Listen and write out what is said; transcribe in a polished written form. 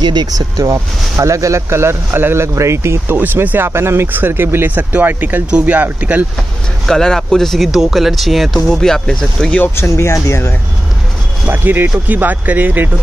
ये देख सकते हो आप, अलग अलग कलर, अलग अलग वैरायटी। तो इसमें से आप है ना मिक्स करके भी ले सकते हो आर्टिकल, जो भी आर्टिकल कलर आपको जैसे कि दो कलर चाहिए तो वो भी आप ले सकते हो, ये ऑप्शन भी यहाँ दिया गया है। बाकी रेटों की बात करें, रेटों।